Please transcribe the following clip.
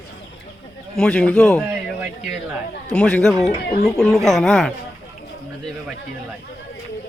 মহিসিং তো। তো মহিসিং যাবো লোক আছে না।